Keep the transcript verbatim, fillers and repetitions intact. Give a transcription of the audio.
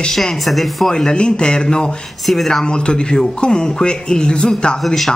Del foil all'interno si vedrà molto di più. Comunque il risultato, diciamo.